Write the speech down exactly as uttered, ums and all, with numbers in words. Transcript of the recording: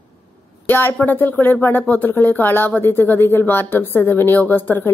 யாழ்ப்பாணத்தில் குளிர்பான போத்தல்களை காலாவதி திகதியில் மாற்றம் செய்த விநியோகஸ்தர்கள்.